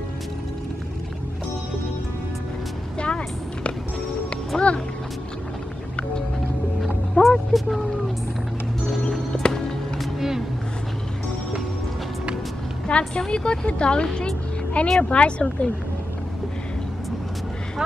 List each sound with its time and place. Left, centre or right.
3.0 s a sound: left
4.5 s speech: centre
7.2 s vehicle: centre
9.3 s music: centre
12.8 s vehicle: left
13.3 s speech: left